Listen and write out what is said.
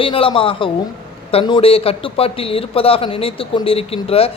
சுயநலமாகவும் தன்னுடைய கட்டுப்பாட்டில் இருப்பதாக நினைத்து கொண்டிருக்கின்ற.